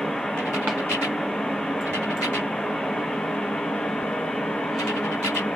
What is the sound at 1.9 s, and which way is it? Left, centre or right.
Vehicle, left.